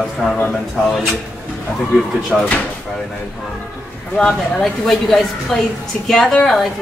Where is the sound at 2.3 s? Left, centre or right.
Centre.